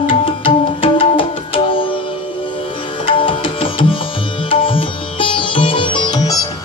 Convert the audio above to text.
(no speech)